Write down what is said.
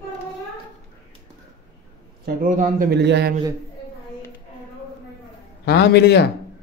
चटोरदान तो मिल गया है मुझे। हाँ मिल गया।